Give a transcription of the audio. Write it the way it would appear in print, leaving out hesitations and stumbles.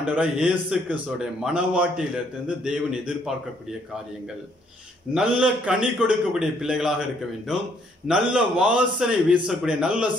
ஆண்டவராய் இயேசு கிறிஸ்துவோடைய மணவாட்டியிலிருந்து தேவன் எதிர்பார்க்கக்கூடிய காரியங்கள், நல்ல கனி கொடுக்கக்கூடிய பிள்ளைகளாக இருக்க வேண்டும். நல்ல வாசனை வீசக்கூடிய நல்ல.